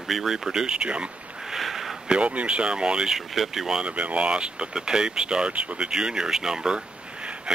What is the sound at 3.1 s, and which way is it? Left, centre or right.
Speech, centre.